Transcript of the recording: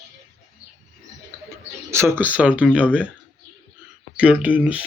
Sakız sardunya ve gördüğünüz.